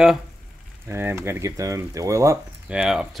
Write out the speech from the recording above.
And we're going to give them the oil up. Now, I've